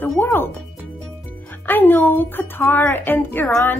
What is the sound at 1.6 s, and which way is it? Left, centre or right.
A child's voice, left.